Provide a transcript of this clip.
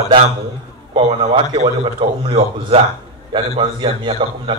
Damu kwa wanawake walio katika umri wa kuzaa, yaani kuanzia miaka 10.